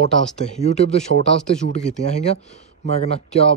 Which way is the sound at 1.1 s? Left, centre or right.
Right.